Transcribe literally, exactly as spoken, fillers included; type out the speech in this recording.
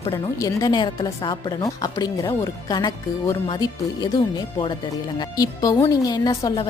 சாப்பிடணும், எந்த நேரத்துல சாப்பிடணும் அப்படிங்கிற ஒரு கணக்கு, ஒரு மதிப்பு எதுவுமே போட தெரியலங்க. இப்பவும் நீங்க என்ன சொல்ல